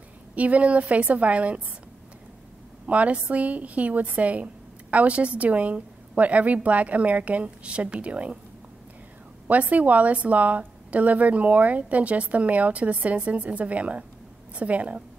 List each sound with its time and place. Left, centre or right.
0.4 s a woman's voice: right
2.9 s a woman's voice: right
9.5 s a woman's voice: right